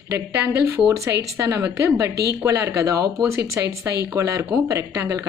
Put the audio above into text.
Rectangle 4 sides தான் நமக்கு, but ஈக்குவலாக இருக்காது, ஆப்போசிட் சைட்ஸ் தான் ஈக்குவலாக இருக்கும். இப்போ ரெக்டாங்கிள்.